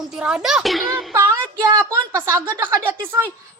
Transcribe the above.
Tirada. Pangit gihapon, pasagad na ka di Ate Soy.